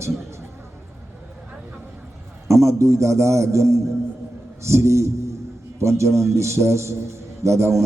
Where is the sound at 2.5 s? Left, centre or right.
Right.